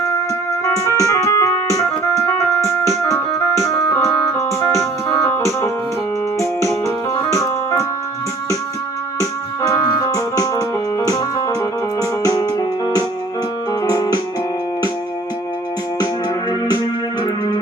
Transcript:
(no speech)